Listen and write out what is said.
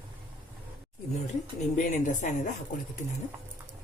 ಇದು ನೋಡ್ರಿ, ನಿಂಬೆಹಣ್ಣಿನ ರಸ ಏನದ ಹಾಕೊಳಕತ್ತೀನಿ ನಾನು.